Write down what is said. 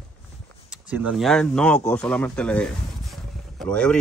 Sin dañar el noco, solamente lo he brillado.